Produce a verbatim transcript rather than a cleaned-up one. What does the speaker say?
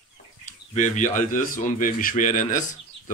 Wer wie alt ist und wer wie schwer denn ist.